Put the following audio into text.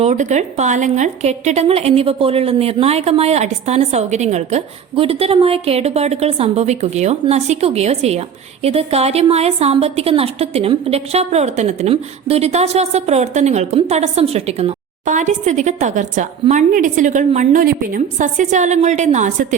റോഡുകൾ, പാലങ്ങൾ, കെട്ടിടങ്ങൾ എന്നിവ പോലുള്ള നിർണായകമായ അടിസ്ഥാന സൗകര്യങ്ങൾക്ക് ഗുരുതരമായ കേടുപാടുകൾ സംഭവിക്കുകയോ നശിക്കുകയോ ചെയ്യാം. ഇത് കാര്യമായ സാമ്പത്തിക നഷ്ടത്തിനും രക്ഷാപ്രവർത്തനത്തിനും ദുരിതാശ്വാസ പ്രവർത്തനങ്ങൾക്കും തടസ്സം സൃഷ്ടിക്കുന്നു. പാരിസ്ഥിതിക തകർച്ച. മണ്ണിടിച്ചിലുകൾ മണ്ണൊലിപ്പിനും സസ്യജാലങ്ങളുടെ നാശത്തിനും.